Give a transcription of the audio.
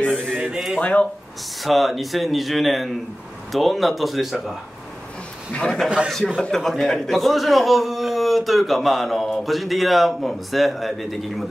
おはよう。さあ、2020年どんな年でしたか。始まったばかりです。まあ、今年の抱負というか、まあ、個人的なものですね、あやべ的にも。